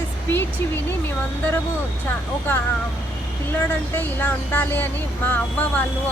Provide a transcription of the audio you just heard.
Speech విని మేమందరము ఒక పిల్లోడంటే ఇలా ఉండాలి అని మా అవ్వ వాళ్ళు.